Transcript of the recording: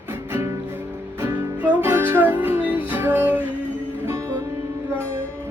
เพราะว่าฉันไม่ใช่ คนร้าย